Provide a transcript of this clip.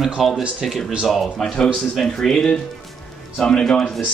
I'm going to call this ticket resolved. My toast has been created, so I'm going to go into the